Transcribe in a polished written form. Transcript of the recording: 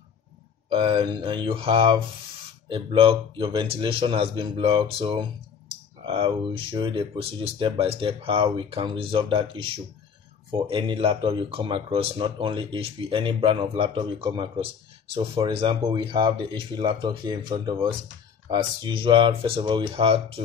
and you have a block, your ventilation has been blocked. So I will show you the procedure step by step how we can resolve that issue for any laptop you come across, not only HP, any brand of laptop you come across. So for example, we have the HP laptop here in front of us. As usual, first of all, we have to